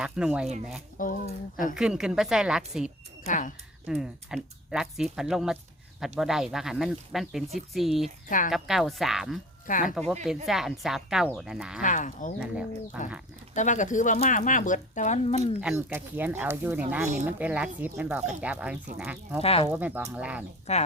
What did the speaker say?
หลักหน่วยเห็นไหม โอ้ เออขึ้นไปใส่หลักสิบ ค่ะ เอออันหลักสิบผัดลงมาผัดบ่ได้ว่าหันมันเป็น14 ค่ะ กับ93 ค่ะ มันเพราะว่าเป็นซ่าอัน39น่ะนะ ค่ะโอ้ นั่นแหละบางหันน่ะ แต่ว่าก็ถือว่ามาเบิด แต่ว่ามัน อันกะเขียนเอาอยู่นี่นะนี่มันเป็นหลักสิบมันบอกกระจับเอาจังสินะหก ค่ะ โตมันบอกของเรานี่ ค่ะ